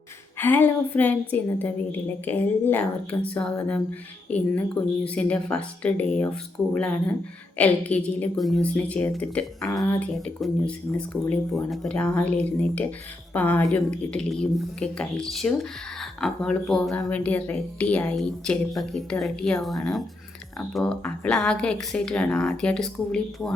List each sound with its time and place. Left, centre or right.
0.3 s a woman's voice: centre